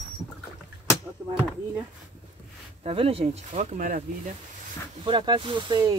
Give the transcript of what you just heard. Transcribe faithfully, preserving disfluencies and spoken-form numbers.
Olha que maravilha. Tá vendo, gente? Olha que maravilha. E por acaso, se você